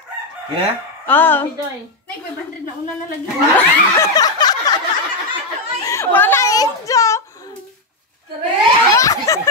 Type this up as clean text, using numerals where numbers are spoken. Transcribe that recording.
Gina? Oh. May 500 na una na lagi. Wala injo.